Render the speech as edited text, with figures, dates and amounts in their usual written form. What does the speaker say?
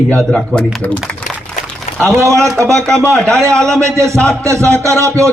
યાદ રાખવાની જરૂર છે. આવાવાળા તબક્કામાં અઢારે આલમે જે સાથ ને સહકાર આપ્યો.